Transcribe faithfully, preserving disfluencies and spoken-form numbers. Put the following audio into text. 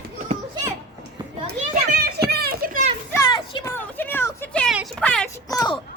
구, 십, 십일, 십이, 십삼, 십사, 십오, 십육, 십칠, 십팔, 십구.